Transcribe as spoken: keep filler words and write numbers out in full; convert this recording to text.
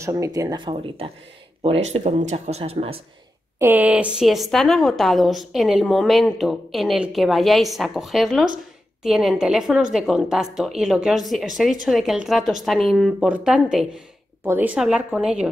Son mi tienda favorita, por esto y por muchas cosas más. Eh, si están agotados en el momento en el que vayáis a cogerlos, tienen teléfonos de contacto y lo que os, os he dicho de que el trato es tan importante, podéis hablar con ellos.